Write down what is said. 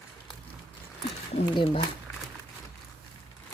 Di ba?